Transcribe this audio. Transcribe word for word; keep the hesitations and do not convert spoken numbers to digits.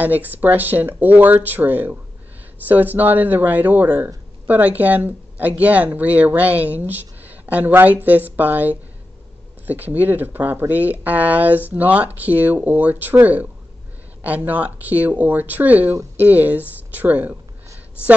An expression or true. So it's not in the right order. But I can, again, rearrange and write this by the commutative property as not Q or true. And not Q or true is true. So